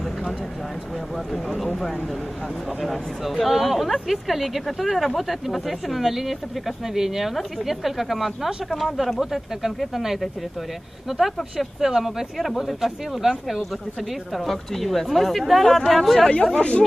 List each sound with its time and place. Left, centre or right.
1.3 s speech: centre
2.8 s speech: centre
11.1 s speech: centre
12.4 s speech: centre
16.5 s speech: left